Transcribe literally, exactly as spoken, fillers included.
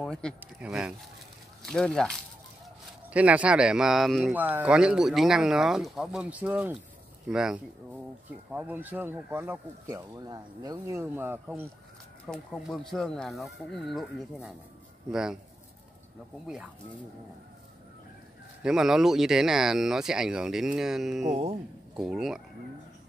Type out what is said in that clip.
Vâng. Đơn giản. Thế làm sao để mà, mà có những bụi đinh lăng nó chịu khó bơm xương. Vâng. Chịu, chịu khó bơm xương, không có nó cũng kiểu là nếu như mà không không không bơm xương là nó cũng lụi như thế này này. Vâng. Nó cũng bị hỏng như thế này. Nếu mà nó lụi như thế là nó sẽ ảnh hưởng đến củ. Củ đúng không ạ? Ừ.